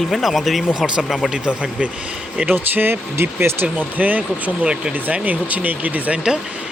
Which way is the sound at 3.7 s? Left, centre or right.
Right.